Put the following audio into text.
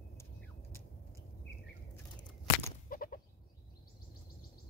(no speech)